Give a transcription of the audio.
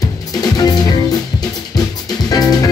(no speech)